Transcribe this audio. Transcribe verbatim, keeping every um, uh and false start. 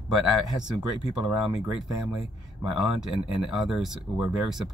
But I had some great people around me, great family. My aunt and, and others were very supportive.